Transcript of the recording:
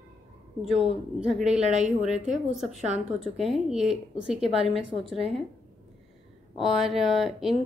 जो झगड़े लड़ाई हो रहे थे वो सब शांत हो चुके हैं, ये उसी के बारे में सोच रहे हैं। और इन।